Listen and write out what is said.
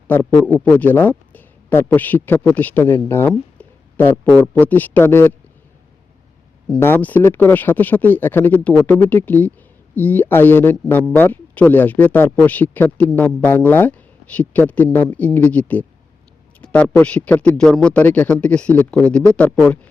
তারপর উপজেলা, তারপর শিক্ষা প্রতিষ্ঠানের নাম, তারপর প্রতিষ্ঠানের নাম সিলেক্ট করার সাথে সাথেই এখানে কিন্তু automatically EIN number চলে আসবে। তারপর শিক্ষার্থীর নাম বাংলায়, শিক্ষার্থীর নাম ইংরেজিতে, তারপর শিক্ষার্থীর জন্ম তারিখ এখান থেকে সিলেক্ট করে দিবে। তারপর